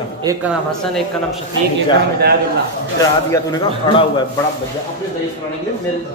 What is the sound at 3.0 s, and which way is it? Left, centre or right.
A man's voice, centre.